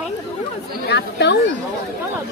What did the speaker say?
Gatão?